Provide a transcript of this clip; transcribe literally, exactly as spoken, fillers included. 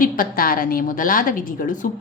ಇಪ್ಪತ್ತಾರನೇ ಮೊದಲಾದ ವಿಧಿಗಳು.